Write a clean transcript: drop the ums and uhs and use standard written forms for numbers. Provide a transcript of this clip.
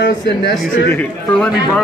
To Nestor for letting me borrow.